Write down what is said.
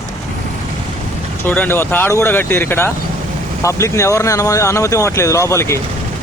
చూడండి, ఓ తాడు కూడా కట్టారు ఇక్కడ. పబ్లిక్ని ఎవరిని అనుమతి ఇవ్వట్లేదు లోపలికి.